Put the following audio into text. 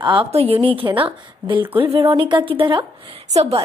आप तो यूनिक है ना, बिल्कुल वेरोनिका की तरह। सो बस।